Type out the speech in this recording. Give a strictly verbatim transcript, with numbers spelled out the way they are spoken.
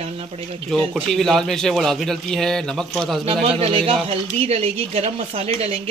डालना पड़ेगा। जो कुटी हुई लाल मिर्च है वो लाजमी डलती है, नमक थोड़ा सा नमक डलेगा, हल्दी डलेगी, गरम मसाले डलेंगे।